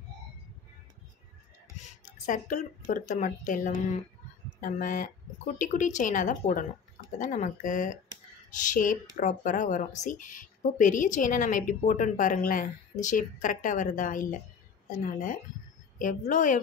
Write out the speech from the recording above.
Circle பொறுத்த மட்டும் நம்ம குட்டி குட்டி செயினாக தான் போடணும். அப்போ தான் நமக்கு ஷேப் ப்ராப்பராக வரும். இப்போ பெரிய செயினை நம்ம எப்படி போட்டோன்னு பாருங்களேன், இந்த ஷேப் கரெக்டாக வருதா? இல்லை. அதனால் எவ்வளோ.